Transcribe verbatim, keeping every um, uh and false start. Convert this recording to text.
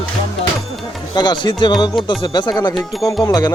কাকা, শীত যেভাবে পড়তেছে, বেচা কেনা কি একটু কম কম লাগে না?